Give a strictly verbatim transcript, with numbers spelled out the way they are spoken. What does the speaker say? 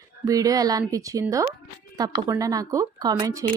Video ఎలా అనిపించిందో తప్పకుండా నాకు కామెంట్ చేయండి.